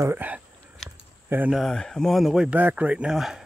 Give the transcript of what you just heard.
And I'm on the way back right now.